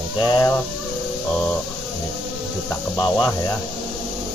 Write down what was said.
Bengkel juta ke bawah ya.